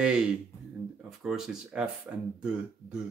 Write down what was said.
And of course it's F and D, D.